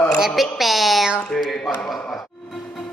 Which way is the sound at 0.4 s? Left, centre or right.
Centre.